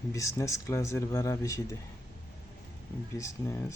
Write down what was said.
Business ক্লাসের ভাড়া বেশি দেয়, বিজনেস।